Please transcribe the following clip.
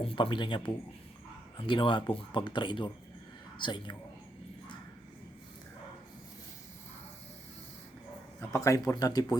Pamilya niya po ang ginawa pong pagtraidor sa inyo. Napaka-importante po.